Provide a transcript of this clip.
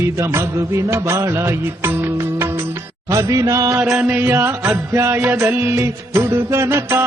ಮಗುವಿನ ಬಾಳಾಯಿತು. 16ನೆಯ ಅಧ್ಯಾಯದಲ್ಲಿ ಹುಡುಗನ.